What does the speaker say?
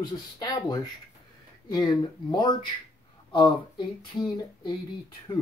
Was established in March of 1882.